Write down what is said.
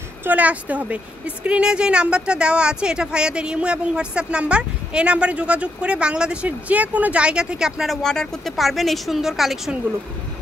চলে আসতে হবে। স্ক্রিনে যে নাম্বারটা দেওয়া আছে এটা ভাইয়াদের ইমো এবং হোয়াটসঅ্যাপ নাম্বার। এই নাম্বারে যোগাযোগ করে বাংলাদেশের যে কোনো জায়গা থেকে আপনারা অর্ডার করতে পারবেন এই সুন্দর কালেকশনগুলো।